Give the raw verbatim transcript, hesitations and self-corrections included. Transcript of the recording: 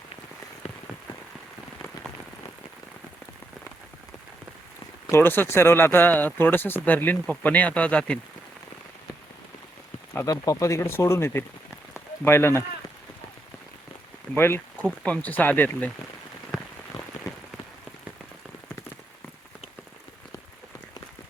थोडंसंच सरवलं आता, थोडंसंच धरलीन पप्पाने, आता जातील. आता पप्पा तिकडे सोडून येतील बैलांना. बैल खूप आमचे साधे आहेत लय.